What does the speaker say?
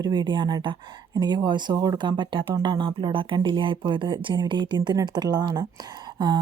ഒരു വീഡിയോ ആണ് കേട്ടോ. എനിക്ക് വോയിസ് ഓവർ കൊടുക്കാൻ പറ്റാത്തതുകൊണ്ടാണ് അപ്ലോഡാക്കാൻ ഡിലേ ആയിപ്പോയത്. ജനുവരി 18 എടുത്തിട്ടുള്ളതാണ്.